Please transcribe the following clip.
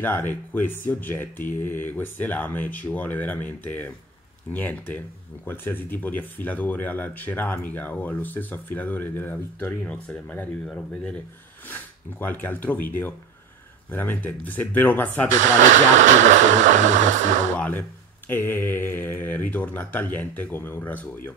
Affilare questi oggetti, queste lame, ci vuole veramente niente. Un qualsiasi tipo di affilatore alla ceramica o allo stesso affilatore della Victorinox, che magari vi farò vedere in qualche altro video, veramente se ve lo passate tra le chiappe questo coltello si affila uguale e ritorna tagliente come un rasoio.